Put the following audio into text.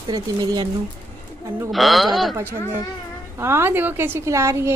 रहती मेरी अन्नू, अन्नू को बहुत ज़्यादा पसंद है। हाँ देखो कैसे खिला रही है।